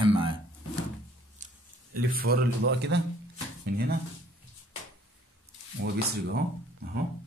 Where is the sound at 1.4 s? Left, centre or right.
Centre.